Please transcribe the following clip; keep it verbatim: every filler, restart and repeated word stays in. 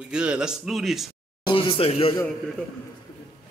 We good. Let's do this. I was just saying, yo, yo, yo, yo.